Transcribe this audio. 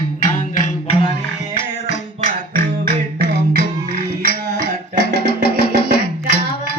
நாங்கள் பல நேரம் பார்த்து விட்டோம் கும்மியாட்டம்.